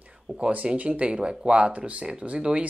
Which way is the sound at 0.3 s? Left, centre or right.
Centre.